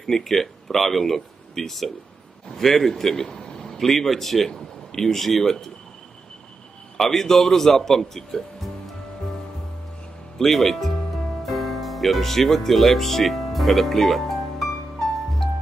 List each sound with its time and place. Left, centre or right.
0.0 s speech: centre
7.0 s a man's voice: centre
10.4 s speech: centre